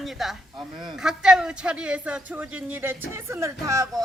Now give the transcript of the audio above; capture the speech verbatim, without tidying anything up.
아멘. 각자의 자리에서 주어진 일에 최선을 다하고.